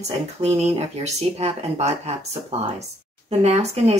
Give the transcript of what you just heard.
And cleaning of your CPAP and BiPAP supplies. The mask and nasal